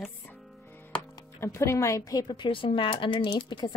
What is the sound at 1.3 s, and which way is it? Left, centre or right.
Speech, left.